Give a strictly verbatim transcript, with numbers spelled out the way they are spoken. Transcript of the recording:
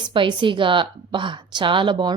స్పైసీగా బా చాలా బాగుంటుంది.